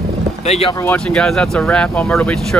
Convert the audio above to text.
Thank y'all for watching, guys. That's a wrap on Myrtle Beach Truck.